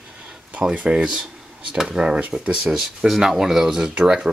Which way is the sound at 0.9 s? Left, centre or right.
Centre.